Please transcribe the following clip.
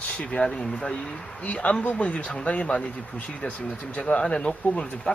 베어링입니다. 이 안 부분이 지금 상당히 많이 지금 부식이 됐습니다. 지금 제가 안에 녹 부분을 좀.